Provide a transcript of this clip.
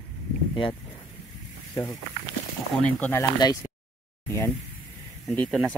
Ayan. So, kukunin ko na lang guys. Ayan. Nandito na sa